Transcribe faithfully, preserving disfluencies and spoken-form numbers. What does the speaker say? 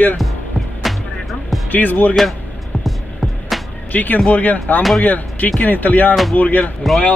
Cheeseburger, chicken burger, hamburger, chicken italiano burger, royal.